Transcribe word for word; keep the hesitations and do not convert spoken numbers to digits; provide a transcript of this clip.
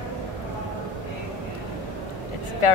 It's very